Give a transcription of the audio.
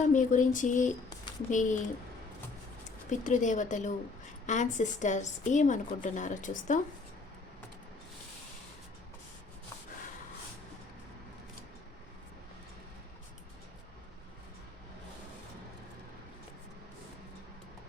మీ గురించి మీ పితృదేవతలు, యాన్సిస్టర్స్ ఏమనుకుంటున్నారో చూస్తాం.